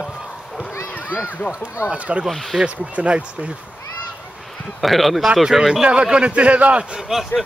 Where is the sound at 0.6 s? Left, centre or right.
Left.